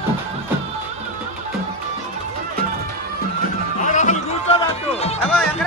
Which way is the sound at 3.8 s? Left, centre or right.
Left.